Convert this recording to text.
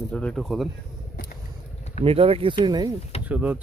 মিটারটা একটু খোলেন। মিটারে কিছুই নেই, শুধু।